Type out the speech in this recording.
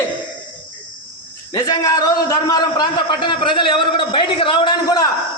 నిజంగా ఆ రోజు ధర్మారం ప్రాంత పట్టణ ప్రజలు ఎవరు కూడా బయటికి రావడానికి కూడా